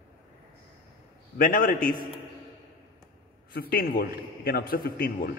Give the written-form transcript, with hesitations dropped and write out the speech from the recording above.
Whenever it is 15 volt, you can observe 15 volt.